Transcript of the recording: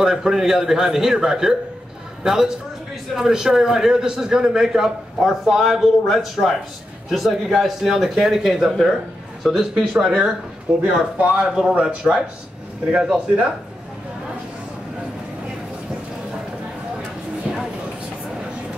What I'm putting together behind the heater back here. Now this first piece that I'm going to show you right here, this is going to make up our 5 little red stripes, just like you guys see on the candy canes up there. So this piece right here will be our 5 little red stripes. Can you guys all see that?